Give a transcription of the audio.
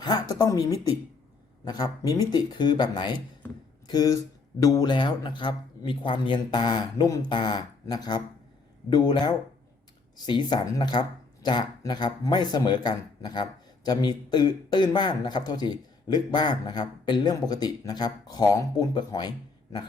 พระจะต้องมีมิติ นะครับ มีมิติคือแบบไหน คือดูแล้วนะครับ มีความเนียนตา นุ่มตานะครับ ดูแล้ว สีสันนะครับจะนะครับไม่เสมอกันนะครับ จะมีตื้นบ้างนะครับโทษทีลึกบ้างนะครับ เป็นเรื่องปกตินะครับของปูนเปลือกหอยนะ